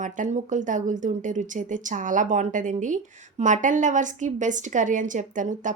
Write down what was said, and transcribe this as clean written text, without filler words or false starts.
Mutton ముక్కలు తగులుతూ ఉంటే రుచి అయితే చాలా బాగుంటుందండి. మటన్ లవర్స్కి బెస్ట్ కర్రీ అని చెప్తాను.